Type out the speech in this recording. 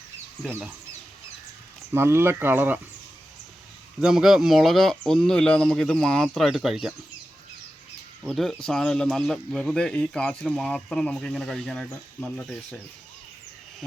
ഇത് കണ്ടോ, നല്ല കളറാണ്. ഇത് നമുക്ക് മുളക് ഒന്നുമില്ലാതെ നമുക്കിത് മാത്രമായിട്ട് കഴിക്കാം. ഒരു സാധനമില്ല, നല്ല വെറുതെ ഈ കാച്ചിൽ മാത്രം നമുക്കിങ്ങനെ കഴിക്കാനായിട്ട് നല്ല ടേസ്റ്റായത്.